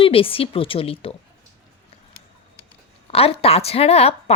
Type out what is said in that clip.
বেশি প্রচলিত। আর তাছাড়া।